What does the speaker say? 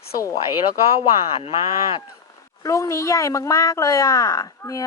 สวยแล้วก็หวานมาก ลูกนี้ใหญ่มากๆเลยอ่ะ เนี่ย